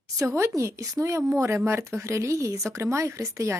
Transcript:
Сьогодні існує море мертвих релігій, зокрема і християнських.